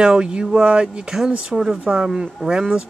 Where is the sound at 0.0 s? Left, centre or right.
Right.